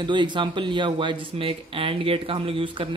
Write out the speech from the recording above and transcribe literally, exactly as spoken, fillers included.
दो एग्जाम्पल लिया हुआ है जिसमें एक एंड गेट का हम लोग यूज़ करने।